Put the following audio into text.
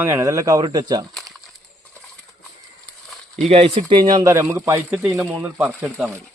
മാങ്ങയാണ്, ഇതെല്ലാം കവറിട്ട് വെച്ചാണ്. ഈ ഗൈസ് ഇട്ട് കഴിഞ്ഞാൽ എന്താ പറയുക, നമുക്ക് പഴുത്തിട്ട് ഇതിന്റെ മുകളിൽ പറിച്ചെടുത്താൽ മതി.